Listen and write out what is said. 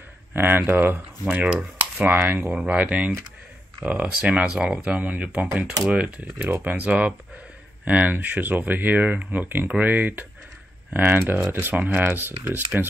And when you're flying or riding, same as all of them, when you bump into it, it opens up. And she's over here looking great. And this one has the spins.